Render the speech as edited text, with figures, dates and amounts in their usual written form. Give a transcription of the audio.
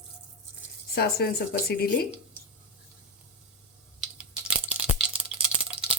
ಸಾಸಿವೆ ಒಂದು ಸ್ವಲ್ಪ ಸಿಡಿಲಿ.